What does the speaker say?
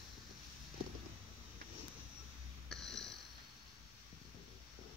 (no speech)